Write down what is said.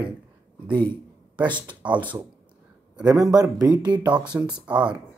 The pest also. Remember, Bt toxins are